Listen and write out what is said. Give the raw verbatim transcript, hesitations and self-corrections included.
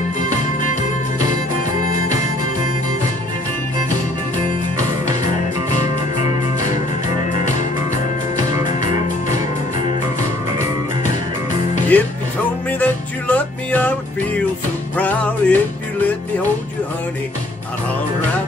If you told me that you loved me, I would feel so proud. If you let me hold you, honey, I'd holler out.